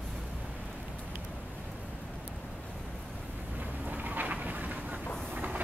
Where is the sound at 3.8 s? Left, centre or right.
Right.